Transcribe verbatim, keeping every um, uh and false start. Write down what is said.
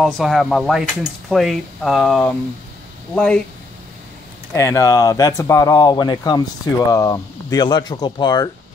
Also have my license plate um, light, and uh, that's about all when it comes to uh, the electrical part.